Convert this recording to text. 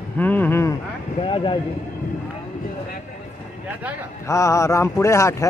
गया जाएगी। हाँ हाँ, रामपुरे हाट है।